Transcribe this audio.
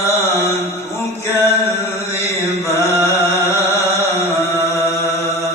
تكذبان؟